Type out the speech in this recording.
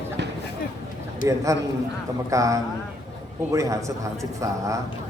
เรียนท่านกรรมการผู้บริหารสถานศึกษา